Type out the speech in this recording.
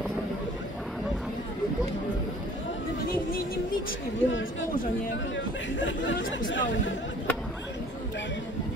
Ne, pa njim nič ni bilo, zbožanje je bilo, ni bilo nič postavljeno.